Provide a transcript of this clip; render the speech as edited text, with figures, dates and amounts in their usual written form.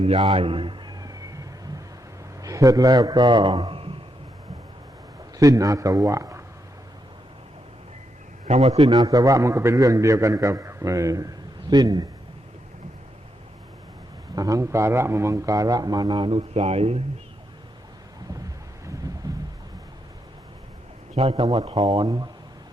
ยาย เสร็จแล้วก็ สิ้นอาสวะ คำว่าสิ้นอาสวะมันก็เป็นเรื่องเดียวกันกับ สิ้น อหังการะมมังการะมานานุสัย ใช้คำว่าถอน